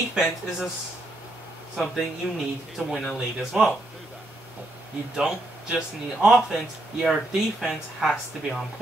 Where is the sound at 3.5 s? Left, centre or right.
Centre.